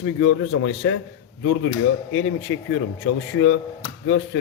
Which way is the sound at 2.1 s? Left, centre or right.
Left.